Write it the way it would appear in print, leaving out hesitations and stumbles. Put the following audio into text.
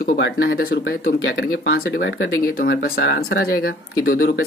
को बांटना है 10 रुपए, तो हम क्या करेंगे, 5 से डिवाइड कर देंगे तो हमारे पास सारा आंसर आ जाएगा कि 2-2 रुपए।